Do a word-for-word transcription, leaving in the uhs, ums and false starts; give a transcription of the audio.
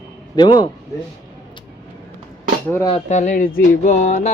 দেবো। জোড়া তালের জীবন।